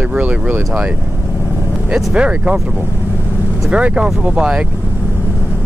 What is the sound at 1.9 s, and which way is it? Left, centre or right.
Speech, centre.